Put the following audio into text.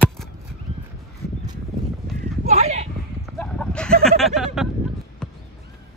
うわ、入れ。